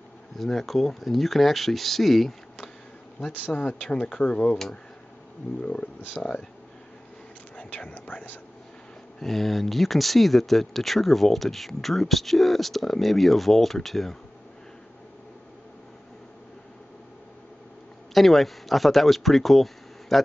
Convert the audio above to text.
Isn't that cool? And you can actually see, let's turn the curve over, move it over to the side, and turn the brightness up. And you can see that the trigger voltage droops just maybe a volt or two. Anyway, I thought that was pretty cool.